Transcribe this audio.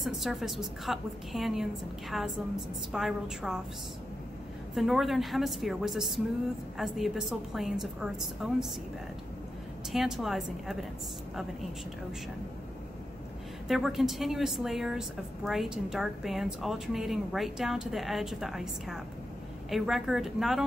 Surface was cut with canyons and chasms and spiral troughs. The northern hemisphere was as smooth as the abyssal plains of Earth's own seabed, tantalizing evidence of an ancient ocean. There were continuous layers of bright and dark bands alternating right down to the edge of the ice cap, a record not